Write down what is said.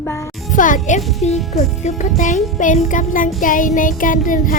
ฝาก FC กด Super Thanks เป็นกำลังใจในการเดินทาง